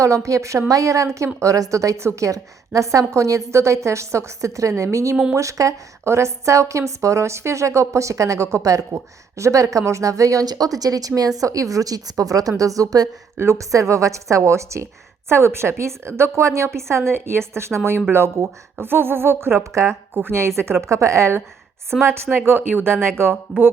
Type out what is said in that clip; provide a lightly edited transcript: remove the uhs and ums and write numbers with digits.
Solą, pieprzem, majerankiem oraz dodaj cukier. Na sam koniec dodaj też sok z cytryny, minimum łyżkę oraz całkiem sporo świeżego, posiekanego koperku. Żeberka można wyjąć, oddzielić mięso i wrzucić z powrotem do zupy lub serwować w całości. Cały przepis dokładnie opisany jest też na moim blogu www.kuchniaizy.pl. Smacznego i udanego!